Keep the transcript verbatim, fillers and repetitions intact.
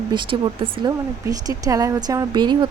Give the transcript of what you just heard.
বৃষ্টি পড়তেছিল, মানে বৃষ্টির ঠেলায় হচ্ছে আমরা বেরই।